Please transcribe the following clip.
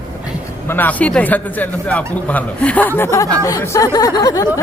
মানে আপু সেটাই। বোঝাতে চাইলো যে আপু ভালো, যেহেতু ভালোবেসে।